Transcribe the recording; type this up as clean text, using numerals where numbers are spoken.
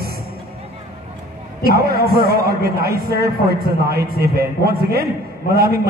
Our overall organizer for tonight's event. Once again, maraming